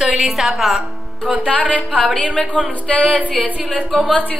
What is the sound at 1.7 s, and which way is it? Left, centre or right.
Speech, left.